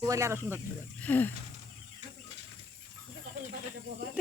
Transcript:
মোবাইলে আরো সুন্দর। হ্যাঁ।